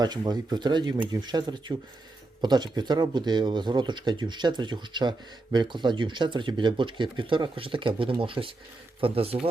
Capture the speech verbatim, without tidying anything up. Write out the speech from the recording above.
Бачимо і півтора дюйма, дюйм з четвертю. Подача півтора буде, згороточка дюйм з четвертю, хоча біля котла дюйм з четвертю, біля бочки півтора, хоча таке, будемо щось фантазувати.